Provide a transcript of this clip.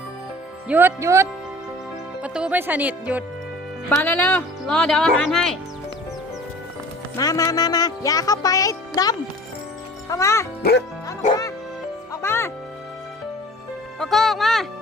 หยุดหยุด ประตูไม่สนิทหยุด มาเร็วๆรอเดี๋ยวเอาอาหารให้ มามามามาอย่าเข้าไปไอ้ดำ เข้ามาดำออกมา ออกมา โกโก้ออกมา